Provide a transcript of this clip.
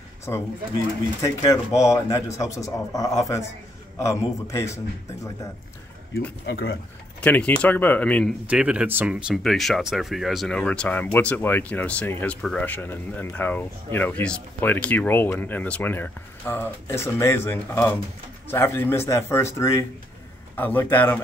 So we take care of the ball, and that just helps us our offense move with pace and things like that. Oh, go ahead. Kenny, can you talk about, I mean, David hit some big shots there for you guys in overtime. What's it like, seeing his progression and how, he's played a key role in this win here? It's amazing. So after he missed that first three, I looked at him.